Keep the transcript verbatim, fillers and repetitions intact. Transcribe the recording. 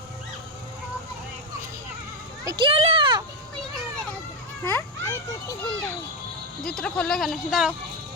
এ কি হলো? হ্যাঁ, জুতোটা খোলো এখানে, দাঁড়াও।